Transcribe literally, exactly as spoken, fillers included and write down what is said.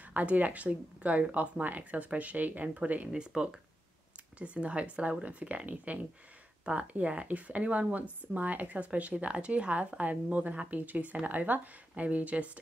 I did actually go off my Excel spreadsheet and put it in this book, just in the hopes that I wouldn't forget anything. But yeah, if anyone wants my Excel spreadsheet that I do have, I'm more than happy to send it over. Maybe just